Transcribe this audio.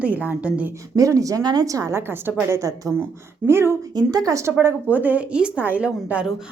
ఇలా అంటుంది, మీరు నిజంగానే చాలా కష్టపడే తత్వము, మీరు ఇంత కష్టపడకపోతే ఈ స్థాయిలో ఉంటారు.